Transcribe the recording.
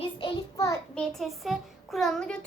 Biz Elif BTS Kur'an'ını götürdük.